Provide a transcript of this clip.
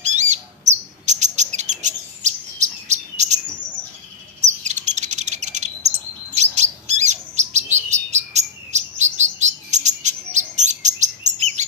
(no speech)